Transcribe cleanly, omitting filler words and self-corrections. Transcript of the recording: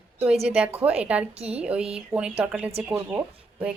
তো এই যে দেখো এটা আর কি ওই পনির তরকারিটা যে করবো, তো।